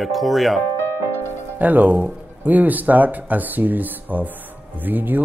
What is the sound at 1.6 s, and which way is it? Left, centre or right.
Speech, right.